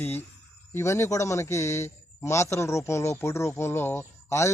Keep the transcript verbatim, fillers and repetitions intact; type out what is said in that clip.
ఇవన్నీ కూడా మనకి మాత్రల రూపంలో, పొడి రూపంలో. ఆయు.